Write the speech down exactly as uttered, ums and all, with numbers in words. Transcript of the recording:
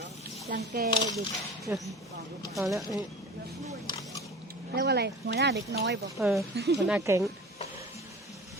รังแกเด็ก เอาแล้วนี่ เรียกว่าอะไร หัวหน้าเด็กน้อยบอก เออหัวหน้าแก๊ง